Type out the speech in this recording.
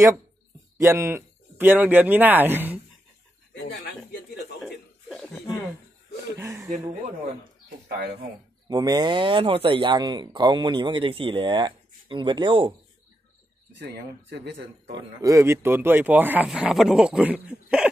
ครับ เปลี่ยนมาเดือนมีนา เปลี่ยนยางหลัง เปลี่ยนทีละสองเส้น เปลี่ยนดูโพดว่า ทุกตายแล้วเฮา บ่แม่น เฮาใส่ยางของหมู่นี้มันก็จังซี่แหละ มันเบิดเร็ว ซื้อหยัง ซื้อวิสโตนนะ เออ วิสโตนตัวไอ้พอ 5,600 คุณ